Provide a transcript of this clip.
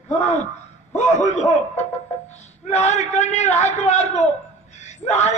ಹೌದು, ನಾನು ಕಣ್ಣೀರು ಹಾಕಬಾರ್ದು. ನಾನು.